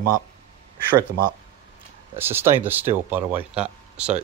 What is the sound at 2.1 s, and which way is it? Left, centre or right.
Speech, centre.